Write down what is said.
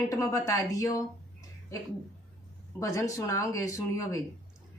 में बता दियो। एक भजन सुनाऊंगे, सुनियो भाई।